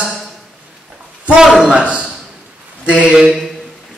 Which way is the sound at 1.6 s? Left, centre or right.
Right.